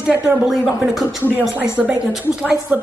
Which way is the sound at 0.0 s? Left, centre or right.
Right.